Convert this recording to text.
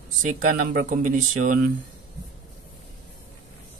Second number combination.